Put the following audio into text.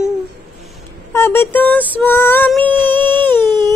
अब तो स्वामी।